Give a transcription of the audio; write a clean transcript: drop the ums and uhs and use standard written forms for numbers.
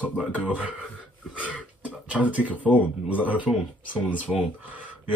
That girl trying to take her phone. Was that her phone? Someone's phone. Yeah.